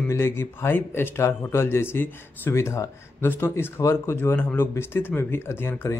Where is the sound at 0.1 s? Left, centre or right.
Left.